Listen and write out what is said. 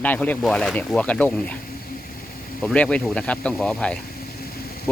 ได้เขาเรียกบัวอะไรเนี่ยบัวกระด้งเนี่ย ผมเรียกไม่ถูกนะครับ ต้องขออภัย